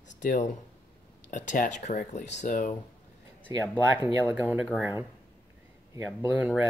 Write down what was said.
Still attached correctly. So you got black and yellow going to ground. You got blue and red.